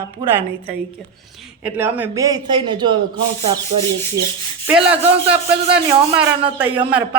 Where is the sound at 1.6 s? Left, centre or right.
Centre.